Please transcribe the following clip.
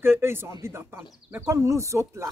Qu'eux, ils ont envie d'entendre. Mais comme nous autres là,